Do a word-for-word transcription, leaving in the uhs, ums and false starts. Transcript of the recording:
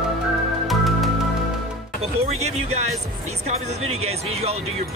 Before we give you guys these copies of video games, we need you all to do your